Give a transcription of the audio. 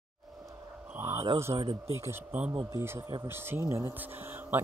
Wow, those are the biggest bumblebees I've ever seen, and it's like